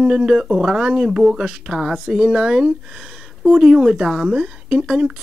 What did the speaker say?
Mündende Oranienburger Straße hinein, wo die junge Dame in einem